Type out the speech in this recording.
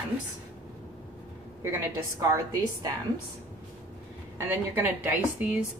You're going to discard these stems, and then you're going to dice these